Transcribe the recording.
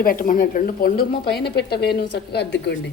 పెట్టమన్నట్టు రెండు పండుమ్మ పైన పెట్టవేను చక్కగా అద్దుకోండి.